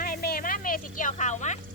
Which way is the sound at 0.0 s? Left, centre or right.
Left.